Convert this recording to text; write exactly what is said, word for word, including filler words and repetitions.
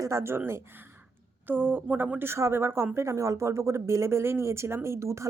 তার জন্যে। তো মোটামুটি সব এবার কমপ্লিট। আমি অল্প অল্প করে বেলে বেলেই নিয়েছিলাম। এই দু থালা।